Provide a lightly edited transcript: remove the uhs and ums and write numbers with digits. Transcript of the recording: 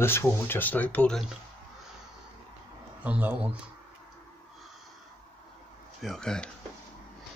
This one which I stapled in on that one. Be okay.